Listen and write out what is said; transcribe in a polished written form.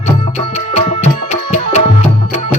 (no speech)